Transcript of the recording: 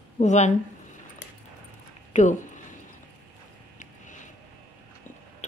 1 2।